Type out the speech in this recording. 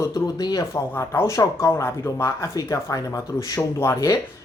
သူတို့အသင်းရဲ့ form ကတောက်လျှောက်ကောင်းလာပြီးတော့မှ FA Cup Final မှာသူတို့ရှုံးသွားတယ်။